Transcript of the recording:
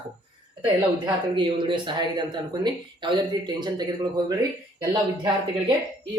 ಆಯ್ತಾ? ಎಲ್ಲ ವಿದ್ಯಾರ್ಥಿಗಳಿಗೆ ಈ ಒಂದು ವಿಡಿಯೋ ಸಹಾಯ ಆಗಿದೆ ಅಂತ ಅನ್ಕೊಂಡು, ಯಾವುದೇ ರೀತಿ ಟೆನ್ಷನ್ ತೆಗೆದುಕೊಳ್ಳೋಕೆ ಹೋಗಬೇಡಿ. ಎಲ್ಲ ವಿದ್ಯಾರ್ಥಿಗಳಿಗೆ ಈ.